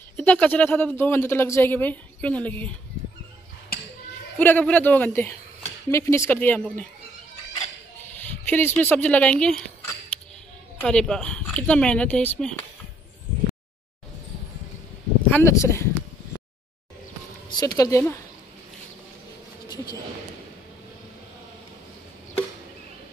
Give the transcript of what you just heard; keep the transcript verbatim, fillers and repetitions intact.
इतना कचरा था तो दो घंटे तो लग जाएगी भाई, क्यों नहीं लगेगी। पूरा का पूरा दो घंटे में फिनिश कर दिया हम लोग ने। फिर इसमें सब्जी लगाएंगे। अरे बा कितना मेहनत है इसमें। हाँ सर सेट कर दिया ना, ठीक है।